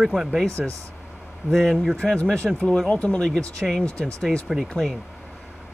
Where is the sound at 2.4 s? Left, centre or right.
Centre.